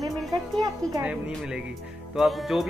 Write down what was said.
में मिल सकती है आपकी गाड़ी? नहीं, नहीं मिलेगी। तो आप जो भी।